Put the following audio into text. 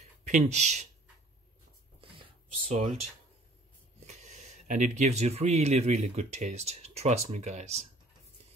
Pinch of salt, and it gives you really, really good taste. Trust me, guys.